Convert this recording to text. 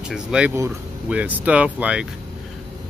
Which is labeled with stuff like